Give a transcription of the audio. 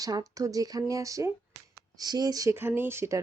স্বার্থ যেখানে আসে সে সেখানেই সেটা।